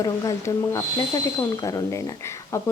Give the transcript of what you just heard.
करून घालतो, मग आपल्यासाठी कोण करून देणार? आपण.